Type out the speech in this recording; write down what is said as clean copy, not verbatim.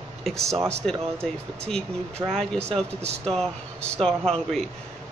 Exhausted all day, fatigued, and you drag yourself to the store hungry.